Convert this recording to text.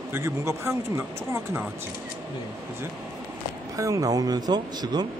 여기 뭔가 파형 좀 조그맣게 나왔지? 네. 그지? 파형 나오면서 지금.